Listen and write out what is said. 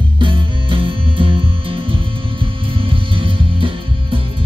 (no speech)